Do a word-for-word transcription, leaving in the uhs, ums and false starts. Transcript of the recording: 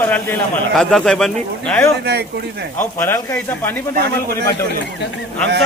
फराल दिला मला. खासदार साहेबांनी? नाही हो. नाही, कोणी नाही. अहो, फराल का इथं पाणी पण नाही आम्हाला कोणी पाठवले आमचा.